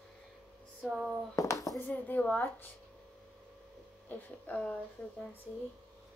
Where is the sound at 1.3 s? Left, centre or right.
Left.